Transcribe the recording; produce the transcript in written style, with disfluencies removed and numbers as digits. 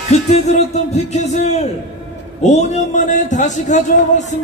그때 들었던 피켓을 5년 만에 다시 가져와 봤습니다.